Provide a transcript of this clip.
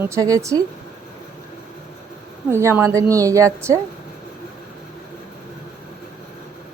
পৌঁছে গেছি। ওই যে আমাদের নিয়ে যাচ্ছে।